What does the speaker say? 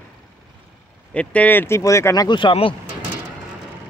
Este es el tipo de canal que usamos.